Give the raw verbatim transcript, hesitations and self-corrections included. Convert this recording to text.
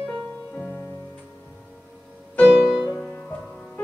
(no speech)